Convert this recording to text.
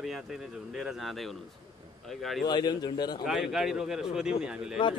यहाँ चाहिँ झुन्डेर जाँदै हुनुहुन्छ है, गाडी अहिले पनि झुन्डेर गाडी रोकेर सोध्यौँ नि हामीले।